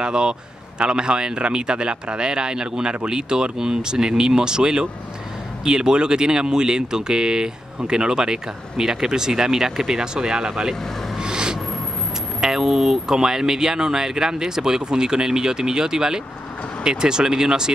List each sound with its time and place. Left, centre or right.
0.0 s speech: right
11.2 s a sound: centre
12.4 s speech: centre